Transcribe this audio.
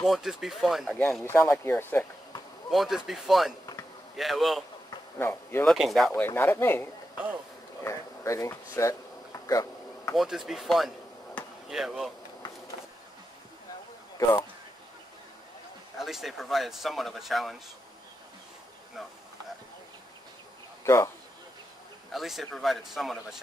Won't this be fun? Again, you sound like you're sick. Won't this be fun? Yeah, well. No, you're looking that way, not at me. Oh. Yeah, ready, set, go. Won't this be fun? Yeah, well. Go. At least they provided somewhat of a challenge. No. Go. At least they provided somewhat of a challenge.